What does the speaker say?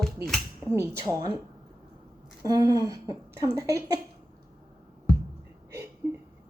คดีมีช้อน ทำได้แล้ว